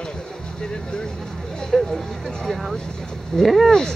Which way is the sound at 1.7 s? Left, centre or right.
Centre.